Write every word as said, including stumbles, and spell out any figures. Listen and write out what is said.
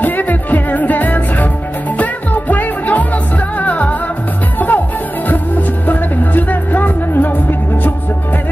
If you can dance, there's no way we're gonna stop. Come on, come on, your body, baby, do that conga. No, you can control.